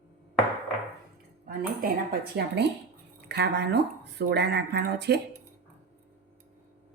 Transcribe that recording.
અને તેના પછી આપણે ખાવાનો સોડા નાખવાનો છે.